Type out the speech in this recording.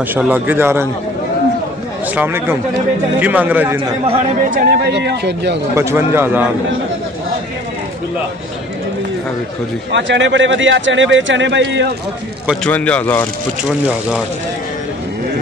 माशाअल्लाह अगे जा रहे हैं। अस्सलाम वालेकुम, की मांग रहा है जी? 55,000। देखो जी, चने बड़े वधिया चने बेचने भाई। 55,000 55,000।